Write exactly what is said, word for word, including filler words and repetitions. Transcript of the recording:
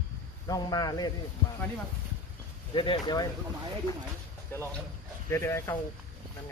น้องมาเล่ที่มา มานี่มา เดี๋ยวเดี๋ยวเดี๋ยวให้ เอาหมายให้ดูหมาย เดี๋ยวลอง เดี๋ยวเดี๋ยวให้เข้า